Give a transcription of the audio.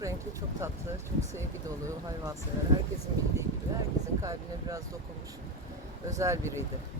Renkli, çok tatlı, çok sevgi dolu, hayvansever, herkesin bildiği gibi herkesin kalbine biraz dokunmuş özel biriydi.